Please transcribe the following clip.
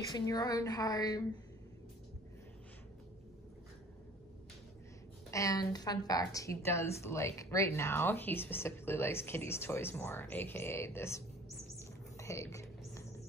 In your own home. And fun fact, he does like, right now, he specifically likes Kitty's toys more, aka this pig.